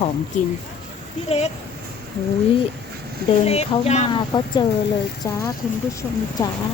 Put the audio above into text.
ของกิน พี่เล็ก หุยเดินเข้ามาก็เจอเลยจ้าคุณผู้ชมจ้า